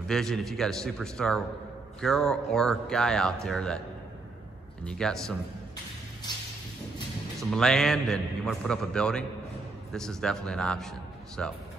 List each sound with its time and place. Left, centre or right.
0.1 s speech: centre
4.8 s speech: centre
6.3 s music: centre
7.5 s speech: centre